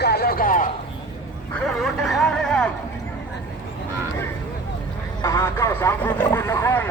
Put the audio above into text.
การแล้วก็ เครื่องรถนะครับ 5930สกลนคร